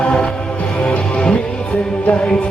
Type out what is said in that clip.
มีทันใด